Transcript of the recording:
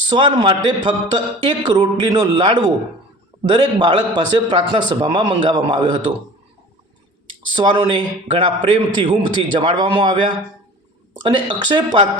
શ્વાન માટે ફક્ત એક રોટલીનો લાડવો દરેક બાળક પાસે પ્રાર્થના સભામાં મંગાવવામાં આવ્યો હતો. શ્વાનોને ઘણા પ્રેમથી, હૂંફથી જમાડવામાં આવ્યા અને અક્ષય પાત્ર.